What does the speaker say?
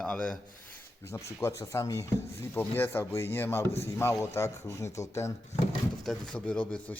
Ale już na przykład czasami z lipą jest, albo jej nie ma, albo jest jej mało, tak, różnie to ten, to wtedy sobie robię coś.